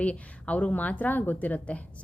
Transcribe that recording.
ಅವ್ರಿಗೆ ಮಾತ್ರ ಗೊತ್ತಿರುತ್ತೆ.